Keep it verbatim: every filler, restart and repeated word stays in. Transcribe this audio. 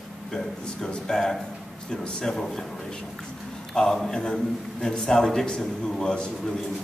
That this goes back, you know, several generations. Um, and then, then Sally Dixon, who was a really